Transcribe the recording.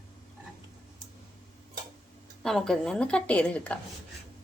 നമുക്കിതിനെ ഒന്ന് കട്ട് ചെയ്തെടുക്കാം.